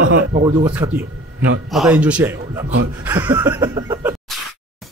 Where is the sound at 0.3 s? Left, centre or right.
Centre.